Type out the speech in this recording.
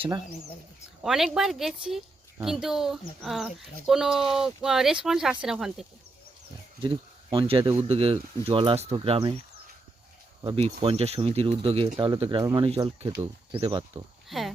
না। অনেকবার গেছি, কিন্তু কোনো রেসপন্স আসছে না ওখান থেকে। যদি পঞ্চায়েতের উদ্যোগে জল আসতো গ্রামে বা পঞ্চায়েত সমিতির উদ্যোগে, তাহলে তো গ্রামের মানুষ জল খেতে পারতো। হ্যাঁ।